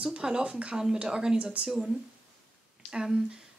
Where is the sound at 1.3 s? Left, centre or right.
Right.